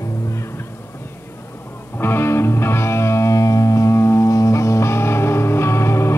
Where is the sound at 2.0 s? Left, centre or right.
Left.